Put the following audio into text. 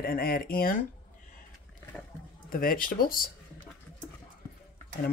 And add in the vegetables. And I'm